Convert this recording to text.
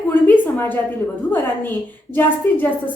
कुणबी समाजातील वधूवरांनी जास्तीत जास्त.